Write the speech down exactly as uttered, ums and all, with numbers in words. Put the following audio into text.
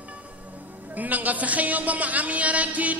Na nga fexe yow ba mu am yar ak.